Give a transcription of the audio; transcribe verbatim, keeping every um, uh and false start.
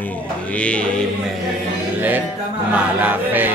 מלך מלאכי.